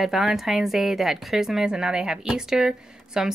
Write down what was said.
Valentine's Day, they had Christmas, and now they have Easter. So I'm